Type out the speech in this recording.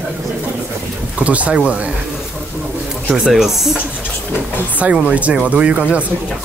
今年最後だね。最後っす。最後の1年はどういう感じなんですか？